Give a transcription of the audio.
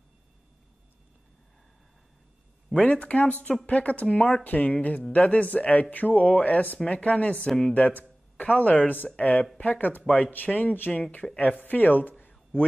When it comes to packet marking, that is a QoS mechanism that colors a packet by changing a field.